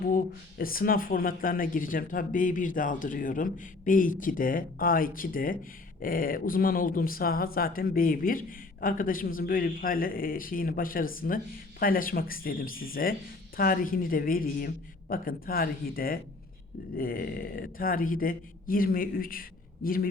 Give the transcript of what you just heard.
Bu sınav formatlarına gireceğim. Tabii B1 de aldırıyorum. B2'de, A2'de. Uzman olduğum saha zaten B1. Arkadaşımızın böyle bir şeyini, başarısını paylaşmak istedim size. Tarihini de vereyim. Bakın tarihi de 23 20.